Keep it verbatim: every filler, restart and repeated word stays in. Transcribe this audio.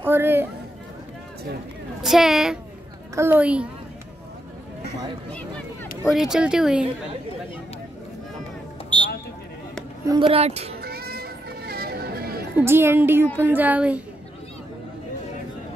और छः कलोई। और ये चलते हुए नंबर आठ G N D U Punjab.